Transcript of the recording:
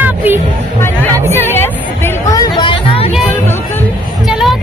आप भी? हाँ जी, बिल्कुल। चलो।